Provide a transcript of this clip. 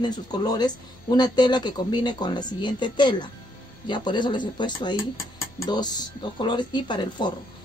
Sus colores, una tela que combine con la siguiente tela. Ya por eso les he puesto ahí dos colores y para el forro.